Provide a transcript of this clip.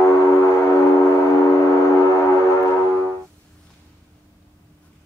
(no speech)